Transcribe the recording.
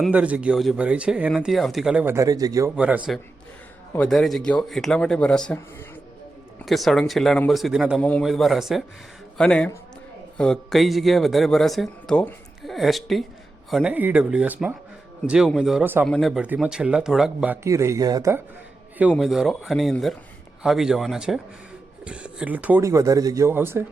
15 જગ્યાઓ જે ભરાઈ છે એનાથી આવતીકાલે વધારે જગ્યાઓ ભરાશે. વધારે જગ્યાઓ એટલા માટે ભરાશે કે સળંગ છેલ્લા નંબર સુધીના તમામ ઉમેદવાર હશે. અને કઈ જગ્યાએ વધારે ભરાશે? તો એસટી અને ઈડબ્લ્યુએસમાં જે ઉમેદવારો સામાન્ય ભરતીમાં છેલ્લા થોડાક બાકી રહી ગયા હતા, એ ઉમેદવારો આની અંદર આવી જવાના છે, એટલે થોડીક વધારે જગ્યાઓ આવશે.